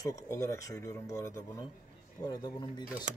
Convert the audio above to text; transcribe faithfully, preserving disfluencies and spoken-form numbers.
Stok olarak söylüyorum bu arada bunu. Bu arada bunun vidası.